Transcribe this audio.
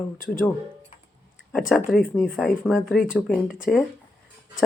છું. જો, આ 36ની સાઇઝમાં ત્રીજું પેન્ટ છે.